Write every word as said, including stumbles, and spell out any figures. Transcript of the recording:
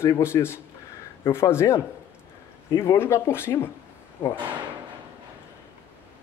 Mostrei vocês eu fazendo e vou jogar por cima, ó.